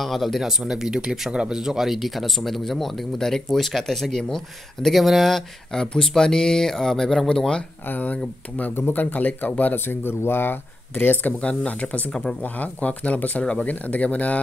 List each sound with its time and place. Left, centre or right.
0.0 s speech: centre
0.4 s speech: centre
5.7 s speech: centre
7.9 s speech: left
8.7 s speech: left
9.0 s speech: left
9.8 s speech: left
11.4 s speech: left
13.4 s speech: centre
13.7 s speech: left